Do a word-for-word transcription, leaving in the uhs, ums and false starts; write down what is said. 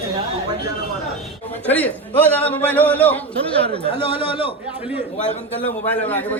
चलिए ओ दादा mobile, hello चलो जा रहे हैं। Hello hello hello, चलिए मोबाइल बंद कर लो, मोबाइल और आगे।